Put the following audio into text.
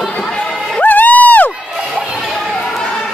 Woohoo!